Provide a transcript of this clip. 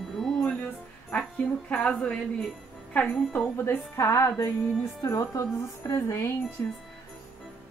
Embrulhos. Aqui no caso ele caiu um tombo da escada e misturou todos os presentes.